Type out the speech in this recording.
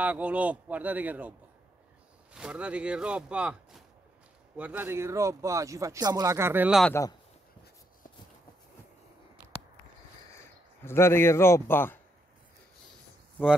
Spettacolo, guardate che roba, guardate che roba, guardate che roba, ci facciamo la carrellata. Guardate che roba.